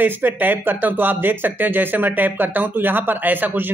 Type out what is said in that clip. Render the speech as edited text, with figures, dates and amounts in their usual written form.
इस पे टाइप करता हूँ तो आप देख सकते हैं जैसे मैं टाइप करता हूँ तो यहाँ पर ऐसा कुछ।